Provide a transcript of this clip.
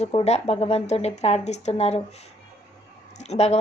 కూడా భగవంతుడిని ప్రార్థిస్తున్నారు.